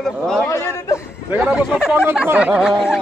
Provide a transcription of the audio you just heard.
Sy gaan ons gevang het, man.